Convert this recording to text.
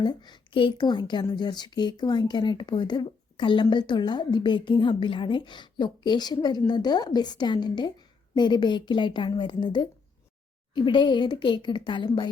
Cake വാങ്ങിക്കാമെന്ന് വിചാരിച്ചു. Cake വാങ്ങിക്കാനായിട്ട് പോയത് കല്ലമ്പലത്തുള്ള the baking ഹബ്ബിലാണ്. Location വരുന്നത് ബസ് സ്റ്റാൻഡിന്റെ നേരെ ബേക്കിലായിട്ടാണ് വരുന്നത്. ഇവിടെ ഏത് കേക്ക് എടുത്താലും ബൈ